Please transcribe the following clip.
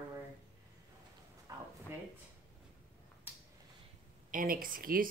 Outfit. And excuse